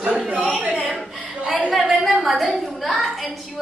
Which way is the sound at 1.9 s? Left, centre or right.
Centre.